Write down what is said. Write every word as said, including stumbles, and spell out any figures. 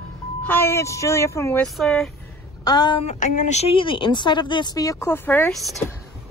Hi, it's Julia from Whistler. Um, I'm gonna show you the inside of this vehicle first.